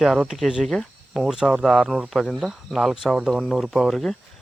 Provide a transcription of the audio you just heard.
60 ಕೆಜಿಗೆ 3600 ರೂಪಾಯಿಂದ 4100 ರೂಪಾಯಿವರೆಗೆ.